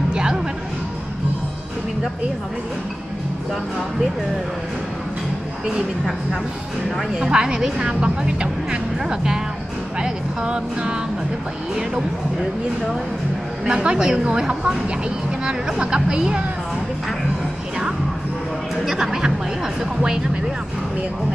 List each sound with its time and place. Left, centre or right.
0.1 s music: centre
7.2 s a woman's voice: centre
13.7 s a woman's voice: centre
18.9 s a sound: centre